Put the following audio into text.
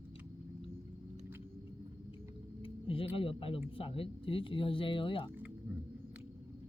Ntshe koj yuav pais Loos Xam tsis yog ze los yom.